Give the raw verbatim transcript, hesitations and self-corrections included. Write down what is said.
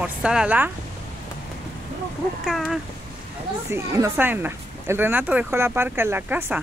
Almorzar a la Ruca. Sí, y no saben nada. El Renato dejó la parca en la casa.